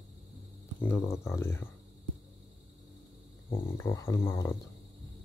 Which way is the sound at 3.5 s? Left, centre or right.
Centre.